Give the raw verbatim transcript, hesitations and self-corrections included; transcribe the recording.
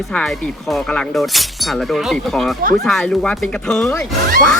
ผู้ชายบีบคอกำลังโดนค่ะแล้วโดนบีบคอ ผู้ชายรู้ว่าเป็นกระเทยว้า